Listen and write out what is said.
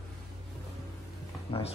Nice.